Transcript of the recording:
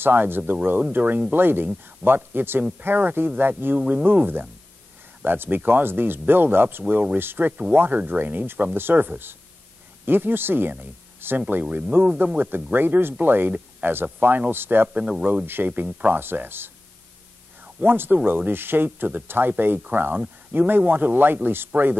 Sides of the road during blading, but it's imperative that you remove them. That's because these buildups will restrict water drainage from the surface. If you see any, simply remove them with the grader's blade as a final step in the road shaping process. Once the road is shaped to the Type A crown, you may want to lightly spray the